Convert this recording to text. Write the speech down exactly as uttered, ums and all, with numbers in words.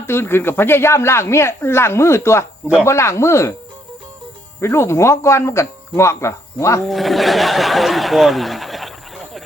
ตื่นขึ้นกับพยายามล้างเมียล้างมือตัว บ่ คันบ่ล้างมือ ไปลูบหัวก่อนมันก็งอกล่ะหัว โอ้ อีพ่อนี่